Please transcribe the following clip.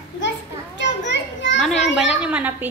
Mana yang banyaknya mana, Pi?